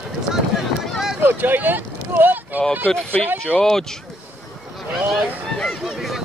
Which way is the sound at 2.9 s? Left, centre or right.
Centre.